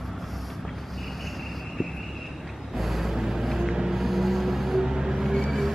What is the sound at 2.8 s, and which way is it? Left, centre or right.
Vehicle, centre.